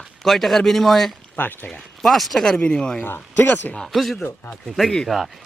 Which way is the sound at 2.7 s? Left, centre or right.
Left.